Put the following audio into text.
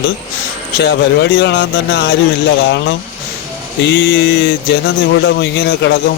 പക്ഷേ ആ പരിപാടി കാണാൻ തന്നെ ആരുമില്ല. കാരണം ഈ ജനനിബിഡം ഇങ്ങനെ കിടക്കും.